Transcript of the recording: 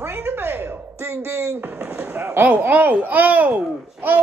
Ring the bell. Ding, ding. Oh, oh, oh, oh.